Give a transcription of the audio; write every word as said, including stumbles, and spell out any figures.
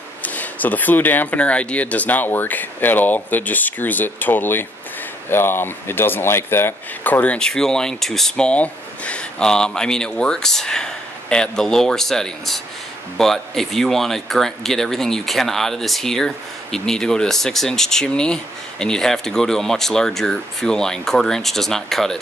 So the flue dampener idea does not work at all. That just screws it totally. Um, it doesn't like that. Quarter inch fuel line, too small. Um, I mean, it works at the lower settings, but if you want to get everything you can out of this heater, you'd need to go to a six inch chimney, and you'd have to go to a much larger fuel line. Quarter inch does not cut it.